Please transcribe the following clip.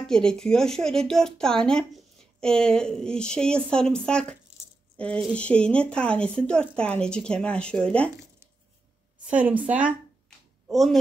Gerekiyor. Şöyle 4 tane şeyi sarımsak şeyini tanesi 4 tanecik hemen şöyle sarımsağı. Onları